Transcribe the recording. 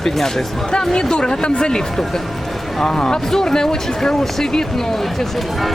Піднятися? Там недорого, там залив только. Ага. Обзорный, очень хороший вид, но тяжело.